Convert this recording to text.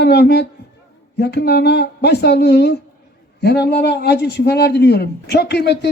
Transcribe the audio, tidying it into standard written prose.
Rahmet, yakınlarına başsağlığı, yaralılara acil şifalar diliyorum. Çok kıymetli.